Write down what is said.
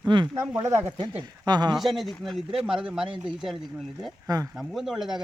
ನಮ್ಗೆ ಒಳ್ಳೇದಾಗತ್ತೆ ಅಂತೇಳಿ. ಈಶಾನ್ಯ ದಿಕ್ಕಿನಲ್ಲಿದ್ರೆ, ಮರದ ಮನೆಯಿಂದ ಈಶಾನ್ಯ ದಿಕ್ಕಿನಲ್ಲಿದ್ರೆ ನಮಗೊಂದು ಒಳ್ಳೇದಾಗತ್ತೆ.